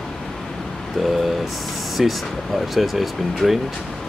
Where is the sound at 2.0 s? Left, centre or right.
Centre.